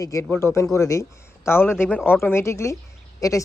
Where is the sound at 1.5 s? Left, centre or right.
Left.